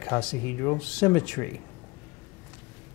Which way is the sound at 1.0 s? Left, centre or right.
Left.